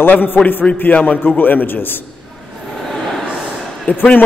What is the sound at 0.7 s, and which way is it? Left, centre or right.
Speech, left.